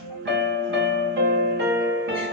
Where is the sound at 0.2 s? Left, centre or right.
Right.